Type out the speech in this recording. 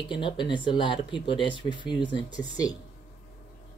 Waking up, and there's a lot of people that's refusing to see.